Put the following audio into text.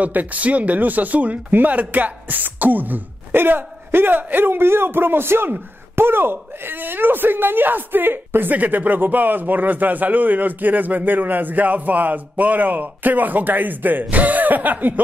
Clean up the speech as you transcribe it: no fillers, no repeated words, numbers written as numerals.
Protección de luz azul, marca Scud. Era un video promoción. Poro, nos engañaste. Pensé que te preocupabas por nuestra salud y nos quieres vender unas gafas. Poro, qué bajo caíste.